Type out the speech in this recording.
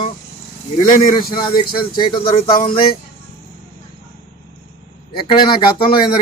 Relay నిరసన దీక్షలు చేయటం జరుగుతూ ఉంది. ఎక్కడైనా గతంలో ఏం